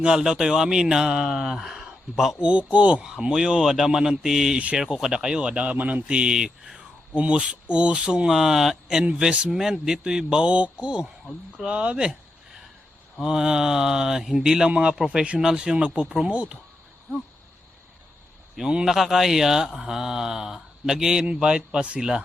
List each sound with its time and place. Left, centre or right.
0.0 s speech: centre
2.4 s speech: centre
3.0 s speech: centre
4.5 s speech: centre
4.9 s speech: centre
9.0 s speech: centre
13.2 s speech: centre
18.5 s speech: centre